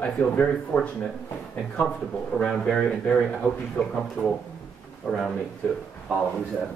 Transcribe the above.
I feel very fortunate and comfortable around Barry, and Barry, I hope you feel comfortable around me too. Always have.